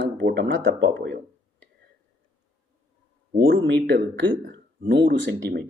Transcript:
போட்டோம்னா தப்பாக போயிடும். 1 மீட்டருக்கு 100 சென்டிமீட்டர்.